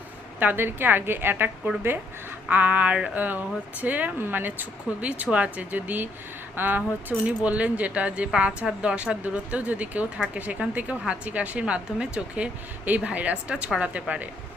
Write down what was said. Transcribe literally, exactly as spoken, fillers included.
তাদেরকে আগে অ্যাটাক করবে। আর হচ্ছে মানে খুবই ছোঁয়াচে। যদি হচ্ছে উনি বললেন যেটা যে পাঁচ হাত দশ হাত দূরত্বেও যদি কেউ থাকে, সেখান থেকেও হাঁচি কাশির মাধ্যমে চোখে এই ভাইরাসটা ছড়াতে পারে।